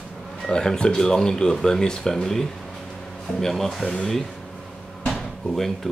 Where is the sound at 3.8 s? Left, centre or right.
Centre.